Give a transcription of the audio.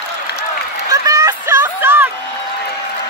The bears still suck!